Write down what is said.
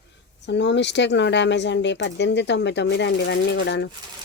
So no mistake, no damage అండి. 1899 అండి ఇవన్నీ కూడాను.